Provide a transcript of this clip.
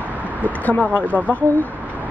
Mit Kameraüberwachung.